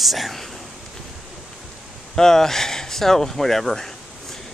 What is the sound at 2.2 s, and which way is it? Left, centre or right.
Speech, centre.